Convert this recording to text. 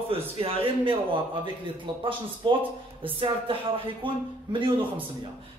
Coiffeuse فيها غير miroir avec les 13 spots، السعر تاعها راح يكون مليون و500.